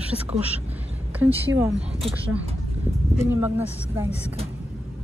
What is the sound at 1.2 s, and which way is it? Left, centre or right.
Speech, centre.